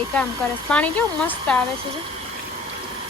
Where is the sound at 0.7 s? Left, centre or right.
Centre.